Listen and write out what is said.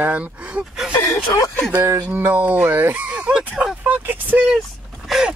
Man. There's no way. What the fuck is this?